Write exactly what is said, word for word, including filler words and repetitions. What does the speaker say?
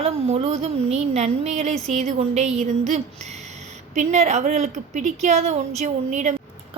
முழுவதும் நீ நன்மைகளை செய்து கொண்டே இருந்து பின்னர் அவர்களுக்கு பிடிக்காத ஒன்றை உன்னிடம்.